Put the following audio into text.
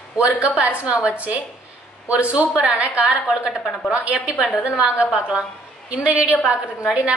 ஒரு கப் அரிசி மாவு வச்சு ஒரு சூப்பரான கார கொழுக்கட்டை பண்ண போகிறோம். எப்படி பண்ணுறதுன்னு வாங்க பார்க்கலாம். இந்த வீடியோ பார்க்கறதுக்கு முன்னாடி நம்ம